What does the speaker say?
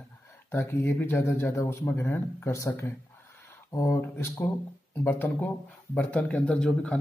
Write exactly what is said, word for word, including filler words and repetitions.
ताकि ये भी ज़्यादा से ज़्यादा ऊष्मा ग्रहण कर सकें। और इसको बर्तन को बर्तन के अंदर जो भी खाना।